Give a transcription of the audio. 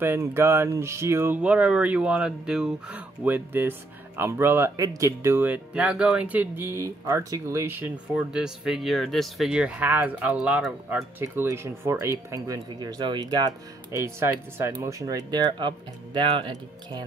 Gun, shield, whatever you want to do with this umbrella, it can do it. Now going to the articulation for this figure. This figure has a lot of articulation for a penguin figure. So you got a side-to-side motion right there, up and down, and you can